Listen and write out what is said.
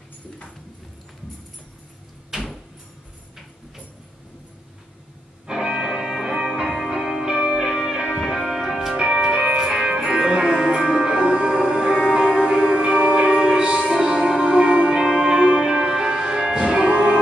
(no speech)